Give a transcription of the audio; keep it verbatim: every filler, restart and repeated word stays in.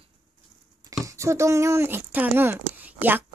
소독용 에탄올, 약.